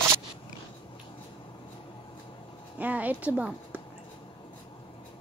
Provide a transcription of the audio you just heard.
Yeah, it's a bump.